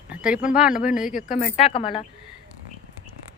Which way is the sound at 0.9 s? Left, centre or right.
Centre.